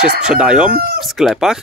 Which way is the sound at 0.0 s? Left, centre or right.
Centre.